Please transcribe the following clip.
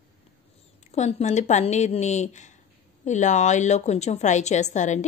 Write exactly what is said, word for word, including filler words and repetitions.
కొంతమంది పన్నీర్ని ఇలా ఆయిల్లో కొంచెం ఫ్రై చేస్తారండి.